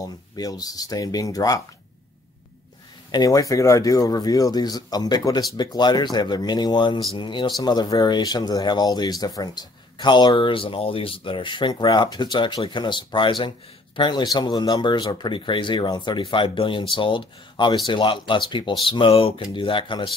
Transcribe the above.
And be able to sustain being dropped. Anyway, figured I'd do a review of these ubiquitous Bic lighters. They have their mini ones and, you know, some other variations. They have all these different colors and all these that are shrink wrapped. It's actually kind of surprising. Apparently some of the numbers are pretty crazy, around 35 billion sold. Obviously a lot less people smoke and do that kind of